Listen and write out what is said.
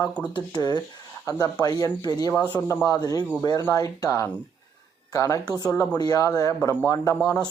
கொடுத்துட்டு அந்த பையன் பெரியவா சொன்ன மாதிரி குபேரனாயிட்டான். கணக்கு சொல்ல முடியாத பிரம்மாண்டமான.